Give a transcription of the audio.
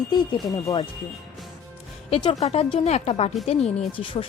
কেটে নেব আজকে। এঁচোড় কাটার জন্য একটা বাটিতে নিয়ে নিয়েছি সর্ষে।